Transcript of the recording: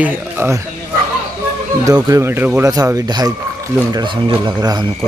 और 2 किलोमीटर बोला था, अभी 2.5 किलोमीटर समझो लग रहा हमको।